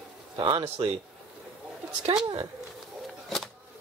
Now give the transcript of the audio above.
But honestly, it's kind of...